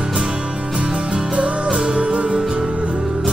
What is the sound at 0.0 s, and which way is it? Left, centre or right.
Music, right.